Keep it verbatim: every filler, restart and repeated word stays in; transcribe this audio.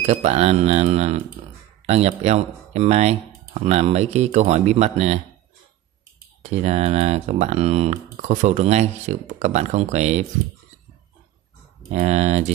Các bạn đăng nhập email hoặc là mấy cái câu hỏi bí mật này, này thì là, là các bạn khôi phục được ngay, chứ các bạn không phải à, gì.